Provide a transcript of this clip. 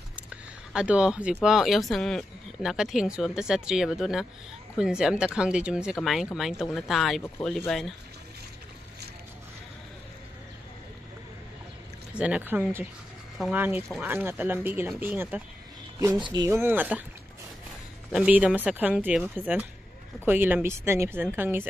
ꯑꯗꯣ ꯍꯧꯖꯤꯛꯐꯥꯎ ꯌꯥꯎꯁꯪ ꯅꯥꯀꯊꯦꯡꯁꯨ ꯑꯝꯇ ꯆꯠꯇ꯭ꯔꯤꯑꯕ, ꯑꯗꯨꯅ ꯈꯨꯟꯁꯦ ꯑꯝꯇ ꯈꯪꯗꯦ, ꯌꯨꯝꯁꯦ ꯀꯃꯥꯏ ꯀꯃꯥꯏꯅ ꯇꯧꯅ ꯇꯥꯔꯤꯕ ꯈꯣꯠꯂꯤꯕ ꯍꯥꯏꯅ ꯐꯖꯅ ꯈꯪꯗ꯭ꯔꯤ꯫ ꯊꯣꯡꯒꯥꯟꯒꯤ ꯊꯣꯡꯒꯥꯟ ꯉꯥꯛꯇ, ꯂꯝꯕꯤꯒꯤ ꯂꯝꯕꯤ ꯉꯥꯛꯇ, ꯌꯨꯝꯒꯤ ꯌꯨꯝ ꯉꯥꯛꯇ꯫ ꯂꯝꯕꯤꯗꯣ ꯃꯁꯛ ꯈꯪꯗ꯭ꯔꯤꯑꯕ ꯐꯖꯅ꯫ ꯑꯩꯈꯣꯏꯒꯤ ꯂꯝꯕꯤꯁꯤꯗꯅꯤ ꯐꯖꯅ ꯈꯪꯉꯤꯁꯦ꯫